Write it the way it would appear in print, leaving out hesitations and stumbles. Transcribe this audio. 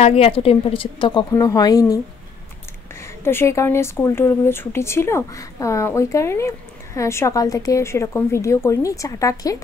আগে এত টেম্পারেচার তো কখনো হয়নি, তো সেই কারণে স্কুল টুলগুলো ছুটি ছিল, ওই কারণে সকাল থেকে সেরকম ভিডিও করিনি। চাটা খেয়ে।